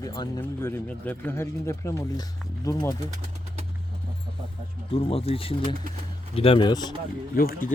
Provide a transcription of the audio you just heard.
Bir annemi göreyim ya. Deprem, her gün deprem oluyor. Durmadı. Durmadığı için de Gidemiyoruz. Yok.